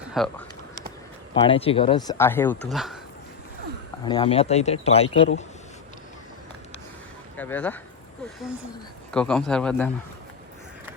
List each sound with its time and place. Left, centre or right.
0.1 s speech: centre
1.5 s speech: centre
4.0 s speech: centre
7.3 s a man's voice: centre
9.1 s a man's voice: centre